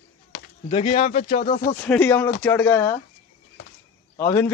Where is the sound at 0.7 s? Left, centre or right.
Left.